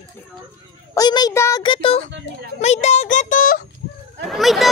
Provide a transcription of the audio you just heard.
Uy, may dagat oh. May dagat oh. May dagat.